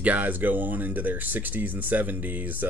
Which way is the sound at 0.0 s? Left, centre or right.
Right.